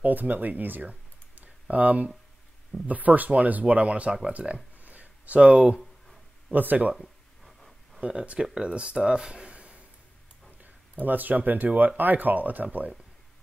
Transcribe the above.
Ultimately easier. The first one is what I want to talk about today. So let's take a look. Let's get rid of this stuff. And let's jump into what I call a template.